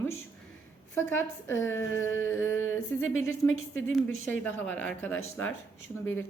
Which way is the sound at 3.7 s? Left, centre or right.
Centre.